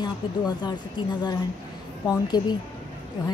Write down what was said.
यहाँ पे 2000 से 3000 पाउंड के भी।